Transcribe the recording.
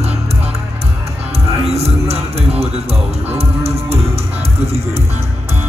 I ain't sitting at the table with his lawyer over his will, 'cause he's ill.